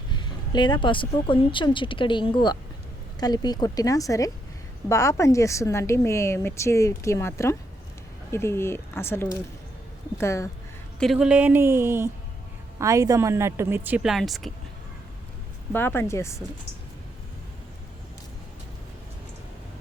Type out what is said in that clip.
లేదా పసుపు కొంచెం చిటికెడు ఇంగువ కలిపి కొట్టినా సరే బాగా పనిచేస్తుందండి మీ మిర్చికి మాత్రం. ఇది అసలు ఇంకా తిరుగులేని ఆయుధం అన్నట్టు మిర్చి ప్లాంట్స్కి బాగా పనిచేస్తుంది.